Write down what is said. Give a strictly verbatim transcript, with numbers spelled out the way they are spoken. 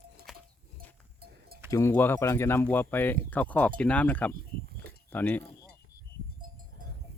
จุงวัวครับกำลังจะนำวัวไปเข้าคอกกินน้ำนะครับ ตอนนี้